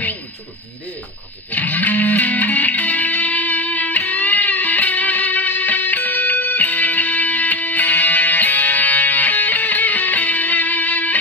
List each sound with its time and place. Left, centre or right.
1.5 s music: left